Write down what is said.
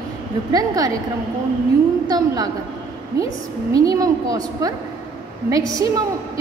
विपणन कार्यक्रम को न्यूनतम लागत means minimum cost पर मैक्सिमम।